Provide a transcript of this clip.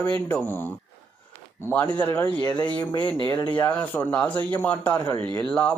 வேண்டும். மனிதர்கள் எதையுமே நேரடியாக சொன்னால் செய்ய மாட்டார்கள். எல்லாம்